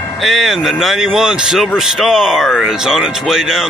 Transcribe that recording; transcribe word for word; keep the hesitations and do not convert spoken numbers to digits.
And the ninety-one Silver Star is on its way down.